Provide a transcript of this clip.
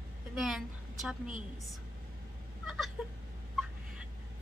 And then Japanese.